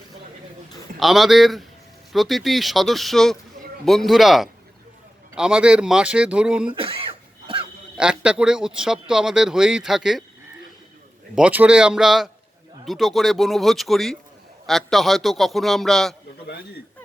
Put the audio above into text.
আমাদের প্রতিটি সদস্য বন্ধুরা, আমাদের মাসে ধরুন একটা করে উৎসব তো আমাদের হয়েই থাকে। বছরে আমরা দুটো করে বনভোজ করি, একটা হয়তো কখনো আমরা।